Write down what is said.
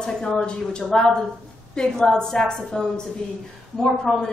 Technology, which allowed the big loud saxophone to be more prominent.